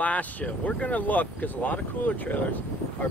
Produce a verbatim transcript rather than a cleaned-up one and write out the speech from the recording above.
Last year, we're gonna look, because a lot of cooler trailers are